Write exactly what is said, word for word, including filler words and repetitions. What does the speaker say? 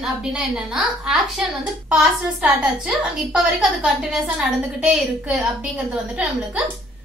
அப்படின்னா என்னன்னா, ஆக்ஷன் வந்து பாஸ்ட்ல ஸ்டார்ட் ஆச்சு அண்ட் இப்ப வரைக்கும் அது கண்டினியூஸா நடந்துகிட்டே இருக்கு அப்படிங்கிறது வந்துட்டு நம்மளுக்கு.